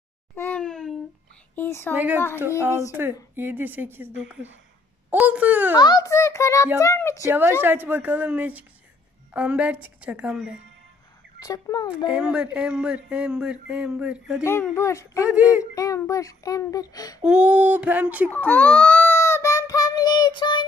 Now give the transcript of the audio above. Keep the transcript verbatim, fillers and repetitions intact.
Hmm. İnşallah Mega kutu yedi altı, yedi, sekiz, dokuz. altı. Altı karakter mi çıktı? Yavaş aç bakalım ne çıkacak. Amber çıkacak, Amber. Çıkmaz be. Amber, Amber, Amber, Amber. Hadi. Amber, Hadi. Amber, Amber, Amber. Oo, Pam çıktı. Aa, ben Pam'le hiç.